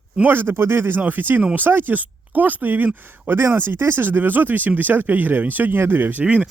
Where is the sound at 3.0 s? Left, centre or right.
Right.